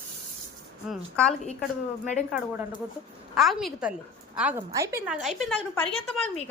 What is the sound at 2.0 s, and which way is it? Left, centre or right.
Speech, left.